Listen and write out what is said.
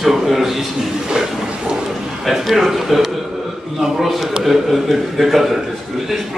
Разъяснение по этому поводу. А теперь вот набросок доказательств. Здесь.